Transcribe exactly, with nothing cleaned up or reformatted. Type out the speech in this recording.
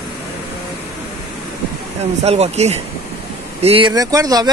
Ya me salgo aquí. Y recuerdo haber